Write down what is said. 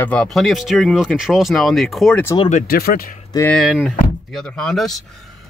Have plenty of steering wheel controls. Now on the Accord, it's a little bit different than the other Hondas.